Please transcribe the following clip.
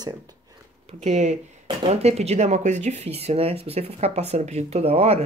Porque manter pedido é uma coisa difícil, né? Se você for ficar passando pedido toda hora,